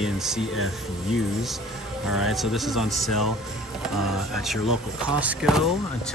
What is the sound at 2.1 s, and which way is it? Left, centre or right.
Speech, centre.